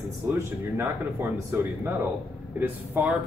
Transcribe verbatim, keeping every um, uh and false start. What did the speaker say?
In solution, you're not going to form the sodium metal. It is far